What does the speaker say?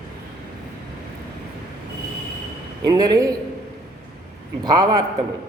ఇందులో భావార్థము.